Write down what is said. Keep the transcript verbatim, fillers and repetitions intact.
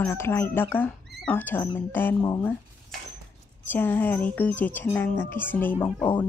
ថ្លៃដឹកអស់ច្រើនមែនតែនហ្មងណាចា។ ហើយអានេះគឺជាឆ្នាំងអគ្គិសនីបងប្អូន។